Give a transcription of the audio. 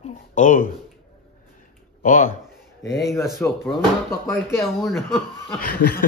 Ó. Ó. É, e o assoprando não é pra qualquer um, não.